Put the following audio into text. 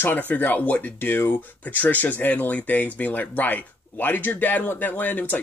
Trying to figure out what to do. Patricia's handling things, being like, right, why did your dad want that land? And it's like,